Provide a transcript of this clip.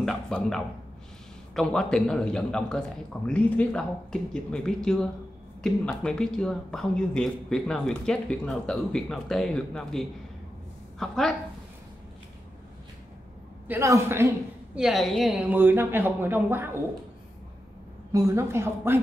Vận động. Trong quá trình đó là vận động cơ thể. Còn lý thuyết đâu? Kinh dịch mày biết chưa? Kinh mạch mày biết chưa? Bao nhiêu huyệt, huyệt nào huyệt chết, huyệt nào tử, huyệt nào tê, huyệt nào gì, học hết. Thế đâu phải vậy 10 năm em học 10 năm quá ủa, 10 năm phải học bao.